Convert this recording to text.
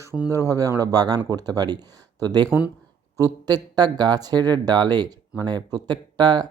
সুন্দরভাবে আমরা বাগান করতে পারি। তো দেখুন, প্রত্যেকটা গাছের ডালের মানে প্রত্যেকটা।